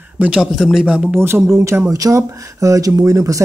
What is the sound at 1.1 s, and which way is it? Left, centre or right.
Speech, right.